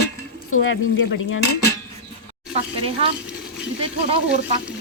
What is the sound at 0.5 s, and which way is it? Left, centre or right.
Dishes, left.